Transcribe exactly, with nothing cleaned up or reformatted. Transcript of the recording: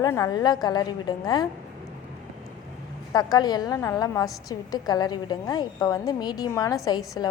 நல்லா கிளறி விடுங்க. தக்காளி எல்லாம் நல்லா மசிச்சு விட்டு கிளறி விடுங்க. இப்போ வந்து மீடியமான சைஸில்.